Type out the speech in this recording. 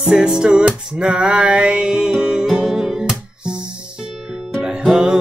Sister looks nice, but I hope.